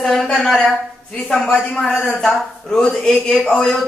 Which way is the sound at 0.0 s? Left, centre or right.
Centre.